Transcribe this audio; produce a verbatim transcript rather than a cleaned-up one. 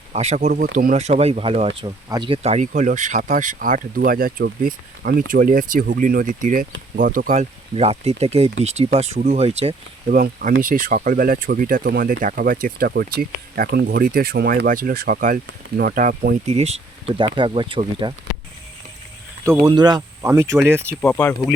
আশা করব তোমরা সবাই ভালো আছো। আজকে তারিখ হলো সাতাশ আট দু হাজার চব্বিশ। আমি চলে এসেছি হুগলি নদীর তীরে। গতকাল রাত্রি থেকে বৃষ্টিপাত শুরু হয়েছে এবং আমি সেই সকালবেলার ছবিটা তোমাদের দেখাবার চেষ্টা করছি। এখন ঘড়িতে সময় বাজলো সকাল নটা পঁয়ত্রিশ। তো দেখো একবার ছবিটা। তো বন্ধুরা, আমি চলে এসেছি প্রপার হুগলি।